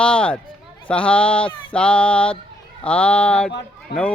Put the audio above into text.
5, 6, 7, 8, 9.